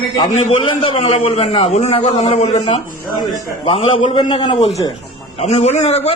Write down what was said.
আপনি বললেন তো বাংলা বলবেন না, বলুন একবার বাংলা বলবেন না, বাংলা বলবেন না কেন বলছে? আপনি বলুন আরেকবার।